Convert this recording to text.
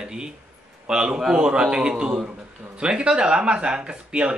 Di Kuala Lumpur waktu itu. Betul. Sebenarnya kita udah lama, San, ke spill.